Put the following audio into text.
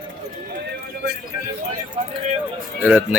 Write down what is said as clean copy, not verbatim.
रत्न.